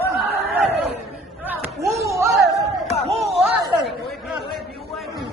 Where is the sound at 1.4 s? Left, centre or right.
Centre.